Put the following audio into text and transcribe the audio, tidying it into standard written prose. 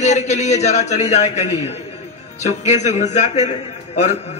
देर के लिए जरा चली जाए कहीं, चुपके से घुस जाते थे और।